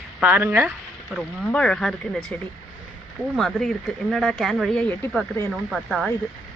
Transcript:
பாருங்க, ரொம்ப அழகாக இருக்குது இந்த செடி, பூ மாதிரி இருக்குது. என்னடா கேன் வழியாக எட்டி பார்க்குது என்னன்னு பார்த்தா இது.